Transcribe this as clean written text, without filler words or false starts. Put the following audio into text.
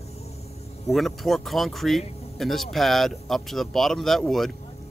We're going to pour concrete in this pad up to the bottom of that wood.